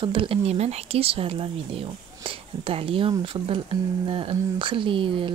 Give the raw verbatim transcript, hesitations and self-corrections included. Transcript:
نفضل اني ما نحكيش في هذا الفيديو نتاع اليوم، نفضل ان نخلي.